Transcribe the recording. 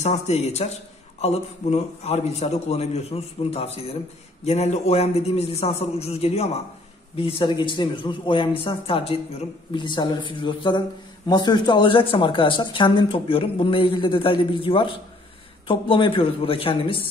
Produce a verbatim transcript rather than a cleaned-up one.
Lisans diye geçer. Alıp bunu her bilgisayarda kullanabiliyorsunuz. Bunu tavsiye ederim. Genelde O E M dediğimiz lisanslar ucuz geliyor ama bilgisayara geçiremiyorsunuz. O E M lisans tercih etmiyorum. Bilgisayarları FreeLoad. Zaten masaüstü alacaksam arkadaşlar kendim topluyorum. Bununla ilgili de detaylı bilgi var. Toplama yapıyoruz burada kendimiz.